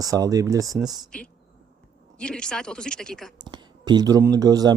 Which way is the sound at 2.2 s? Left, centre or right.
Centre.